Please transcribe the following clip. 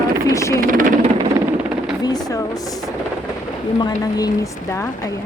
Fishing vessels, yung mga nangingisda, ayan.